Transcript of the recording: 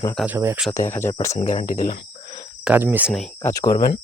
আপনার কাজ হবে 100-তে 1000% গ্যারান্টি দিলাম। কাজ মিস নাই, কাজ করবেন।